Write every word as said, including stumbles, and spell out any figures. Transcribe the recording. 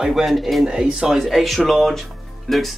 I went in a size extra large. Looks